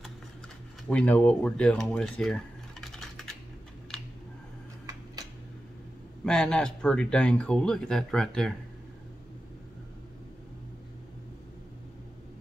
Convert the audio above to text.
We know what we're dealing with here. Man, that's pretty dang cool. Look at that right there.